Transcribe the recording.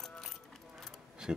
C'est